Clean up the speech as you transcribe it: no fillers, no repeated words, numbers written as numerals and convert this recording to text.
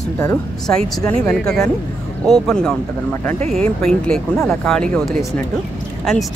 ఉంటారు. సైడ్స్ కానీ వెనక కానీ ఓపెన్గా ఉంటుంది అనమాట. అంటే ఏం పెయింట్ లేకుండా అలా ఖాళీగా వదిలేసినట్టు. అండ్.